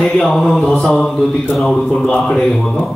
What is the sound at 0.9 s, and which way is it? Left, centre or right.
A man's voice, centre.